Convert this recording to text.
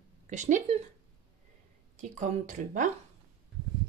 Geschnitten. Die kommen drüber.